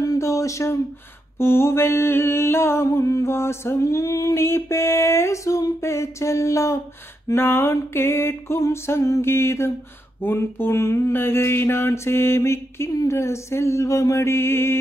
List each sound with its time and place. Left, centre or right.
0.0 s a sound: left
1.4 s mantra: left
2.9 s music: left
4.4 s mantra: left
7.3 s mantra: left